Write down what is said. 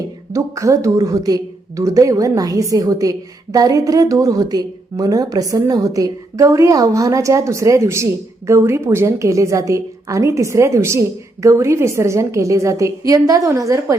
दुःख दूर होते, दुर्दैव नाहीसे होते, दारिद्र्य दूर होते, मन प्रसन्न होते. गौरी आव्हानाच्या दुसऱ्या दिवशी गौरी पूजन केले जाते आणि तिसऱ्या दिवशी गौरी विसर्जन केले जाते. यंदा 2025.